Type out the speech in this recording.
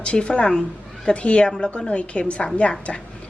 ชีฝรั่งกระเทียมแล้วก็เนยเค็ม3อย่างจ้ะ